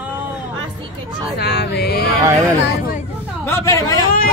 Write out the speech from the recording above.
Así que chico. Sabe. Ay, dale. No, pero vaya.